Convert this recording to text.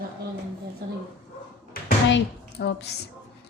Ay, oops.